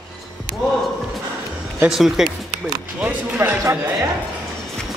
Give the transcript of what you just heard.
एक सुमित का ये शुभ लाइट लगा यार।